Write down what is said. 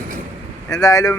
എന്തായാലും.